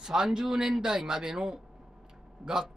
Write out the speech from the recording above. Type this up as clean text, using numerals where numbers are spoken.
30年代までの学